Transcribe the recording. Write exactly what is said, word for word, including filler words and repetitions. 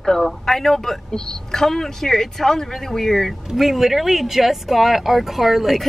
Though. I know, but come here. It sounds really weird. We literally just got our car like.